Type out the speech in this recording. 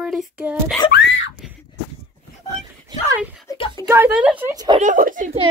Really scared. Guys, I literally don't know what to do.